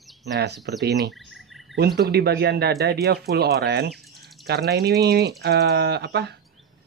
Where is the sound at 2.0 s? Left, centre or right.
Right.